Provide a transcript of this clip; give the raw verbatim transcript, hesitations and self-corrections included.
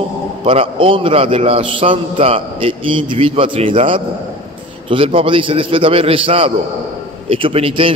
Para honra de la Santa e Individua Trinidad. Entonces el Papa dice, después de haber rezado, hecho penitencia,